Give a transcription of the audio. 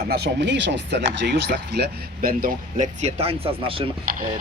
Naszą mniejszą scenę, gdzie już za chwilę będą lekcje tańca z naszym